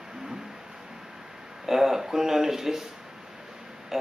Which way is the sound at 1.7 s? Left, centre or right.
Centre.